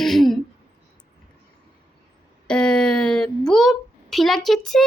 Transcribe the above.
Bu plaketi.